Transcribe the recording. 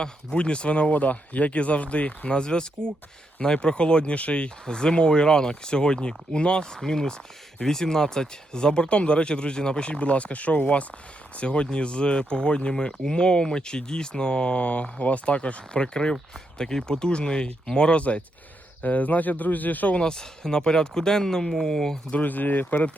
Будні свиновода, як і завжди, на зв'язку. Найпрохолодніший зимовий ранок сьогодні у нас, мінус 18 за бортом. До речі, друзі, напишіть, будь ласка, що у вас сьогодні з погодніми умовами, чи дійсно вас також прикрив такий потужний морозець. Значить, друзі, що у нас на порядку денному? Друзі, перед